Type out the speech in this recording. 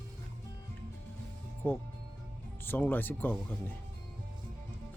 โคก219ครับนี่